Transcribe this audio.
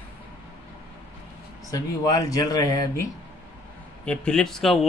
सभी वाल जल रहे हैं अभी। ये फिलिप्स का।